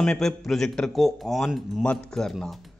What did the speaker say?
समय पे प्रोजेक्टर को ऑन मत करना।